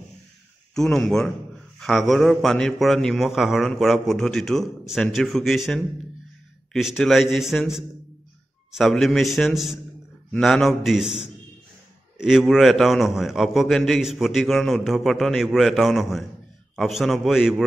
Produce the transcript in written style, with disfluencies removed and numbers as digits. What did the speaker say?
2 number, সাগৰৰ পানীৰ পৰা নিমখ আহৰণ কৰা পদ্ধতিটো centrifugation, crystallizations, sublimations, none of these, এইবোৰৰ এটাও নহয়। অপকেন্দ্ৰিক স্ফটিকৰণ, ঊৰ্ধ্বপাতন, এইবোৰৰ এটাও নহয়। অপশ্যন হ'ব এইবোৰ।